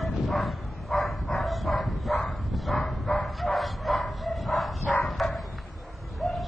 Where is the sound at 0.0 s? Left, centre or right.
Centre.